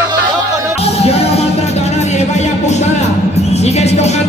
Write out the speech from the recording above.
Yo no maltrato a nadie, vaya putada. Sigues tocando.